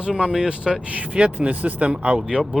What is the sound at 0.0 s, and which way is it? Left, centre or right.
Speech, right.